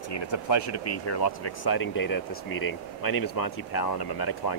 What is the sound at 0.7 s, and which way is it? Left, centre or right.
Speech, left.